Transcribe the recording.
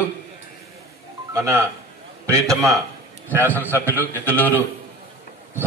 మన ప్రీతమ శాసనసభ్యులు గిద్దలూరు.